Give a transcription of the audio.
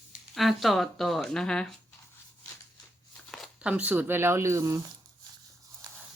อ่ะต่อต่อนะคะ ทำสูตรไว้แล้วลืม